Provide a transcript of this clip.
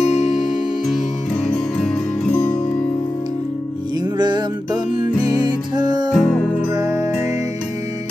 ยิ่งเริ่มต้นดีเท่าไร